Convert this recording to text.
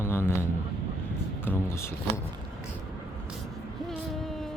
하는 그런 곳이고.